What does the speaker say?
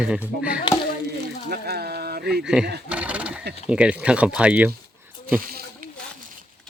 Naka-ready na. Ang galit ng kabayo.